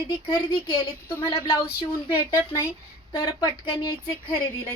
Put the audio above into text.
खरेदी केली तर तुम्हाला ब्लाऊज शिवून भेटत नाही, तर पटकन यायचे खरेदीला.